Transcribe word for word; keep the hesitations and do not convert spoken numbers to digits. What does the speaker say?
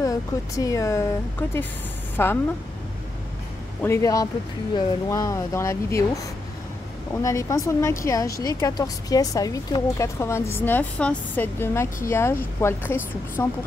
Côté, euh, côté femme, on les verra un peu plus loin dans la vidéo. On a les pinceaux de maquillage, les quatorze pièces à huit euros quatre-vingt-dix-neuf. Set de maquillage, poil très souple, cent pour